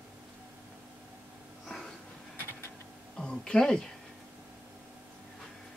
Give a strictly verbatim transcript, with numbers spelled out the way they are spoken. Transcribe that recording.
Okay.